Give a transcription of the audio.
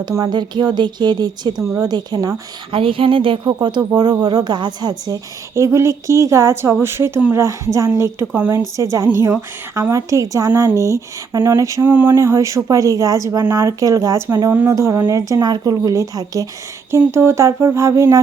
তোমাদেরকেও দেখিয়ে দিচ্ছি, তোমরাও দেখে নাও। আর এখানে দেখো কত বড় বড় গাছ আছে। এগুলি কি গাছ অবশ্যই তোমরা জানলে একটু কমেন্টসে জানিও, আমার ঠিক জানা নেই। মানে অনেক সময় মনে হয় সুপারি গাছ বা নারকেল গাছ, মানে অন্য ধরনের যে নারকেলগুলি থাকে, কিন্তু তারপর ভাবি না।